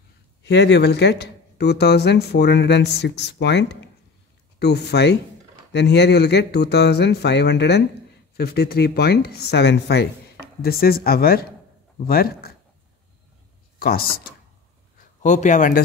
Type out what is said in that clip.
Here you will get 2406.25. Then here you will get 2553.75. This is our work cost. Hope you have understood.